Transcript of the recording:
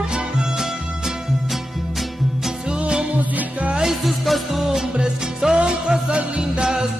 Su música y sus costumbres son cosas lindas.